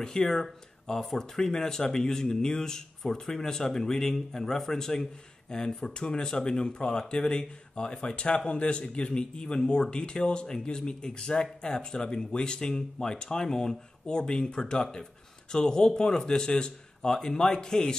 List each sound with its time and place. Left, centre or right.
0.0 s speech: centre